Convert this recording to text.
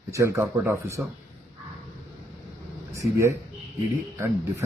HAL corporate office, CBI, ED and defence.